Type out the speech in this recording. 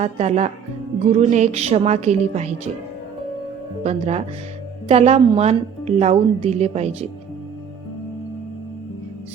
त्याला गुरुने क्षमा केली पाहिजे. 15. त्याला मन लावून दिले पाहिजे.